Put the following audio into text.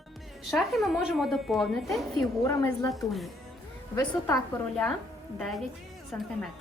Шахи ми можемо доповнити фігурами з латуні. Висота короля 9 см.